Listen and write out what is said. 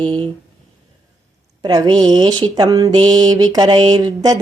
प्रवेशितं देवि करैर्दधाना।